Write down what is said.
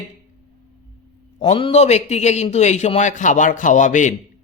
অন্ধ ব্যক্তিকে কিন্তু এই সময় খাবার খাওয়াবেন।